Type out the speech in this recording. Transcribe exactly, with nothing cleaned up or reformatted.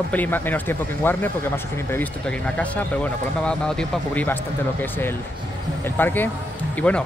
Un pelín menos tiempo que en Warner porque me ha surgido un imprevisto y tengo que irme a casa, pero bueno, por lo menos me ha dado tiempo a cubrir bastante lo que es el, el parque. Y bueno,